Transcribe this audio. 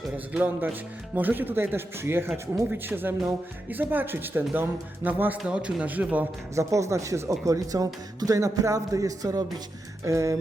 Rozglądać. Możecie tutaj też przyjechać, umówić się ze mną i zobaczyć ten dom na własne oczy, na żywo, zapoznać się z okolicą. Tutaj naprawdę jest co robić.